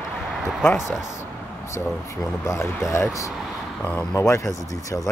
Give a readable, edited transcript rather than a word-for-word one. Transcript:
the process. So if you want to buy the bags, my wife has the details.